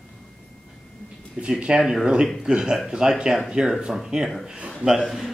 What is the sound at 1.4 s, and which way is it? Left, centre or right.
Speech, centre.